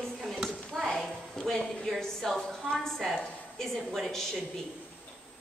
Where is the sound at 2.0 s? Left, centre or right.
Centre.